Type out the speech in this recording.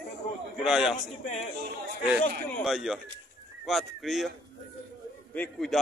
Por aí assim. É, aí, ó. Quatro cria. Bem cuidado.